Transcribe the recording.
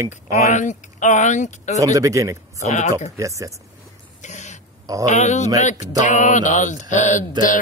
Oink, oink. From the beginning, from the top. Yes. Old MacDonald had a